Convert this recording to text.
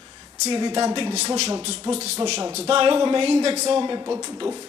Cijeli dan digni slušalicu, spusti slušalicu, daj ovome indeks, ovome potvrdu.